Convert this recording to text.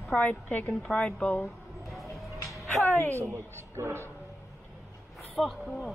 Pride Pig and Pride Bowl. That pizza looks good. Fuck off.